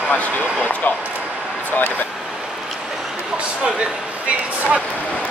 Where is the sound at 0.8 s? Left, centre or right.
Left.